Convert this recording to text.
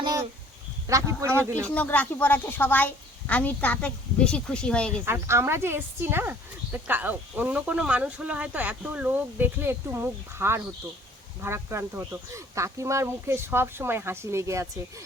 রাখি পরিয়ে দিল। আমার কৃষ্ণক রাখি পরাচ্ছে সবাই, আমি তাতে বেশি খুশি হয়ে গেছি। আর আমরা যে এসছি না, তো অন্য কোনো মানুষ হলে হয়তো এত লোক দেখলে একটু মুখ ভার হতো, ভারাক্রান্ত হতো। কাকিমার মুখে সব সময় হাসি লেগে আছে।